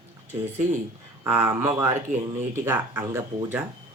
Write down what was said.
చేసి ఆ అమ్మవారికి నీటిగా అంగపూజ.